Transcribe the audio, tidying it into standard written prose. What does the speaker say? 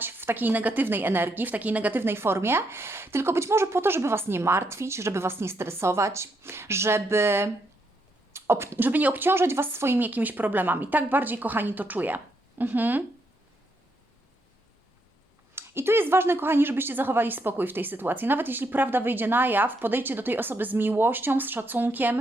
W takiej negatywnej energii, w takiej negatywnej formie, tylko być może po to, żeby Was nie martwić, żeby Was nie stresować, żeby nie obciążać Was swoimi jakimiś problemami. Tak bardziej, kochani, to czuję. I tu jest ważne, kochani, żebyście zachowali spokój w tej sytuacji. Nawet jeśli prawda wyjdzie na jaw, podejdźcie do tej osoby z miłością, z szacunkiem.